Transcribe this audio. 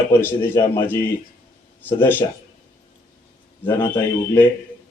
परिषदेच्या माजी सदस्या जनाताई उगले.